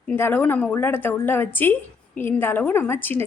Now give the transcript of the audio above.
இந்த அளவு நம்ம உள்ளடத்தை உள்ளே வச்சு இந்த அளவு நம்ம சின்ன.